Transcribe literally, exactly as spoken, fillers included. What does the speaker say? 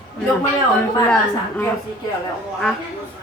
ยกมาแล้วบ้านสามแก้วสี่แก้วแล้ว อ่ะ